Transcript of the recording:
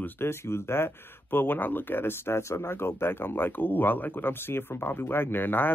Was this, he was that. But when I look at his stats and I go back, I'm like, ooh, I like what I'm seeing from Bobby Wagner. And I